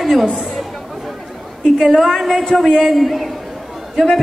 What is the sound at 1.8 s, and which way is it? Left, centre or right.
A woman's voice, centre.